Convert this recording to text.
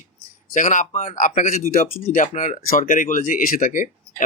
তো এখন আপনার কাছে দুইটা অপশন, যদি আপনার সরকারি কলেজে এসে থাকে।